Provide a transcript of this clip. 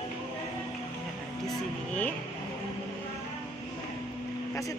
Nah, di sini kasih.